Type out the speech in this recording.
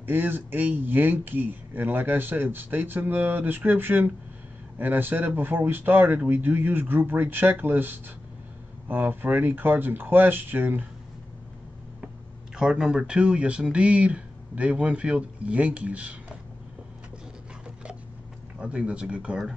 Is a Yankee. And like I said, it states in the description, and I said it before we started, we do use group rate checklist for any cards in question. Card number 2, yes indeed, Dave Winfield, Yankees. I think that's a good card.